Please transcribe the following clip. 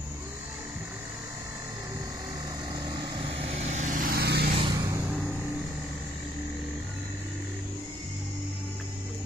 (no speech)